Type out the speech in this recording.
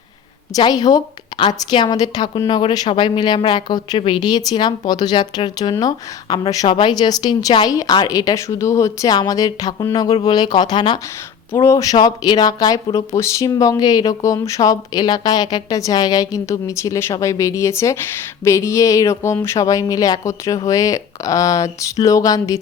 যাই হোক, আজকে আমাদের ঠাকুরনগরে সবাই মিলে আমরা একত্রে বেরিয়েছিলাম পদযাত্রার জন্য। আমরা সবাই জাস্টিন চাই। আর এটা শুধু হচ্ছে আমাদের ঠাকুরনগর বলে কথা না, পুরো সব এলাকায়, পুরো পশ্চিমবঙ্গে এরকম সব এলাকায় এক একটা জায়গায় কিন্তু মিছিলে সবাই বেরিয়েছে। বেরিয়ে এরকম সবাই মিলে একত্রে হয়ে স্লোগান দিচ্ছে।